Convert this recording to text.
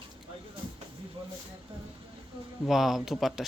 Wow, dupatta.